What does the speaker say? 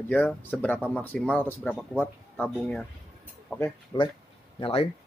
Aja seberapa maksimal atau seberapa kuat tabungnya. Oke, boleh nyalain.